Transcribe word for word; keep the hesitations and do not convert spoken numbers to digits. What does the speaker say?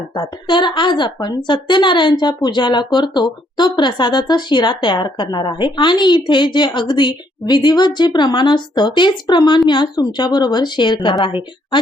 तर आज आपण सत्यनारायणच्या पूजाला करतो तो प्रसादाचा शिरा तयार करणार आहे आणि इथे जे अगदी विधिवत जे प्रमाण असतं तेच प्रमाण मी आज तुमच्या बरोबर शेअर करणार आहे.